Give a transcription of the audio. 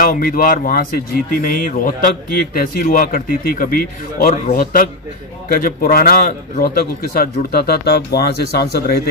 उम्मीदवार वहां से जीती नहीं। रोहतक की एक तहसील हुआ करती थी कभी, और रोहतक का जब पुराना रोहतक उसके साथ जुड़ता था तब वहां से सांसद रहे थे।